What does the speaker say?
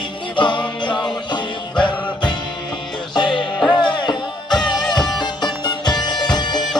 Іван верби.